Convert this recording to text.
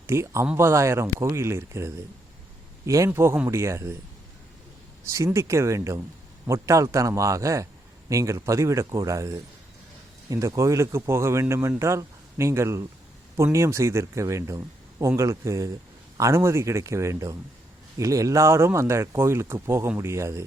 50,000 கோயில் இருக்கிறது. ஏன் போக முடியாது? சிந்திக்க வேண்டும். முட்டாள்தனமாக நீங்கள் பதிவிடக்கூடாது. இந்த கோயிலுக்கு போக வேண்டுமென்றால் நீங்கள் புண்ணியம் செய்திருக்க வேண்டும். உங்களுக்கு அனுமதி கிடைக்க வேண்டும். இல்லை, எல்லாரும் அந்த கோயிலுக்கு போக முடியாது.